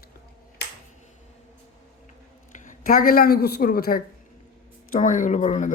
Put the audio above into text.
থাক, এলে আমি গুছ করবো, থাক, তোমাকে এগুলো বলো না।